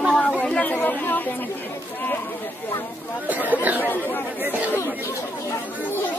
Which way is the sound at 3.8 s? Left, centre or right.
Left.